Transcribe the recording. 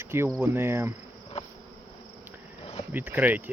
Вони відкриті.